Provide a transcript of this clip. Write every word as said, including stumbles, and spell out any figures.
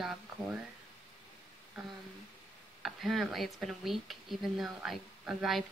Job Corps. Um, apparently it's been a week, even though I arrived.